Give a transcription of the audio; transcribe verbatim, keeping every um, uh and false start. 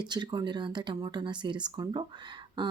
ಹೆಚ್ಚಿಟ್ಕೊಂಡಿರೋಂಥ ಟೊಮೊಟೊನ ಸೇರಿಸ್ಕೊಂಡು.